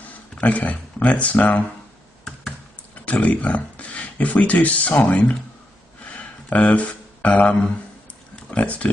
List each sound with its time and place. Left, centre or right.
0.4 s speech: left
2.9 s speech: left
6.1 s a sound: left
8.5 s speech: left